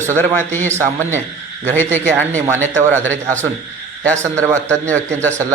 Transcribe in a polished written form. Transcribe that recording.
सदर माहिती ही सामान्य गृहीतके आणि मान्यतावर आधारित असून या संदर्भात तज्ज्ञ व्यक्तींचा सल्ला.